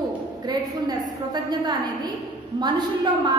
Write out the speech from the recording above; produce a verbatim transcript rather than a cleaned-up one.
Gratefulness, కృతజ్ఞత అనేది మనుషుల్లో.